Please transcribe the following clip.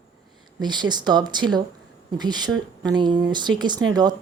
ভীষ্মের স্তব ছিল, ভীষ্ম মানে শ্রীকৃষ্ণের রথ।